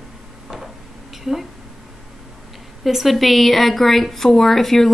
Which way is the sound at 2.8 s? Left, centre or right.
Centre.